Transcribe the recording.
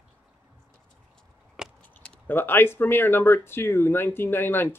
We have an Ice Premier number 2, 1999.